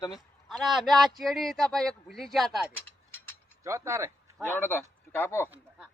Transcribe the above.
તમે? અરે અમે આ ચેડી હતા ભાઈ, એક ભૂલી ગયા હતા આજે. જો તારે લેવડો તો કાપો.